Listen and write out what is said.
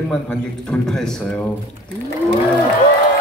만 관객 돌파했어요. 너무너무.